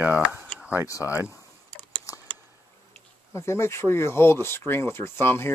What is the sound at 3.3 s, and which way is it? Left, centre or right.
Speech, left.